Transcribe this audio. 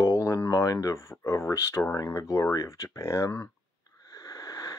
Goal in mind of restoring the glory of Japan.